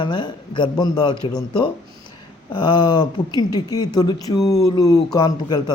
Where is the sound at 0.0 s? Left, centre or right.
Centre.